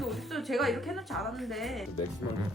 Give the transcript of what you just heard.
어딨어요? 제가 이렇게 해놓지 않았는데. 맥스만.